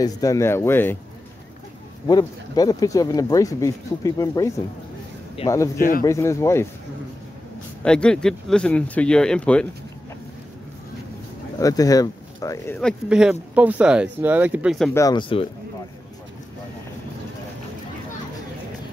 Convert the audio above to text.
It's done that way. What a better picture of an embrace would be two people embracing. Yeah. Martin Luther King embracing his wife. Mm-hmm. All right, good listen to your input. I like to have both sides. You know, I like to bring some balance to it.